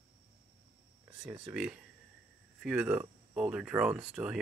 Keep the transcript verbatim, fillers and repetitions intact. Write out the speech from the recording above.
Seems to be a few of the older drones still here.